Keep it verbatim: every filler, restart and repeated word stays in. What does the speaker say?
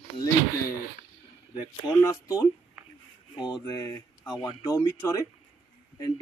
Laid the, the cornerstone for the our dormitory. And.